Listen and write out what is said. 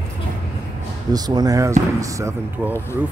This one has the 712 roof.